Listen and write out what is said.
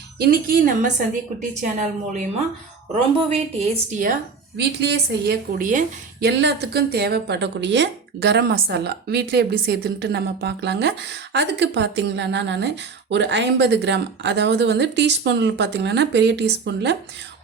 இன்றைக்கி நம்ம சந்திக்குட்டி சேனல் மூலிமா ரொம்பவே டேஸ்டியாக வீட்லேயே செய்யக்கூடிய எல்லாத்துக்கும் தேவைப்படக்கூடிய கரம் மசாலா வீட்டில் எப்படி செய்யுதுன்ட்டு நம்ம பார்க்கலாங்க. அதுக்கு பார்த்தீங்களான்னா நான் ஒரு 50 கிராம், அதாவது வந்து டீஸ்பூனில் பார்த்தீங்கன்னா பெரிய டீஸ்பூனில்.